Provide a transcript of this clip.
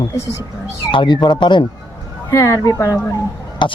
SSC pass. আরবি পড়া পারেন? হ্যাঁ, আরবি পড়া পারি। আচ্ছা।